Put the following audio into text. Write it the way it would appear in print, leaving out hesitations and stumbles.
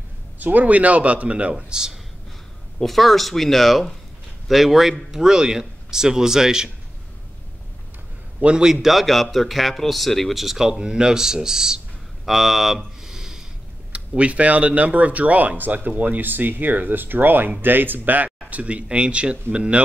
So what do we know about the Minoans? Well, first we know they were a brilliant civilization. When we dug up their capital city, which is called Knossos, we found a number of drawings like the one you see here. This drawing dates back to the ancient Minoans.